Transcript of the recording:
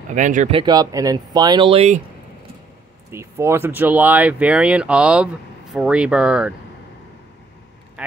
Avenger pickup, and then finally, the 4th of July variant of Freebird.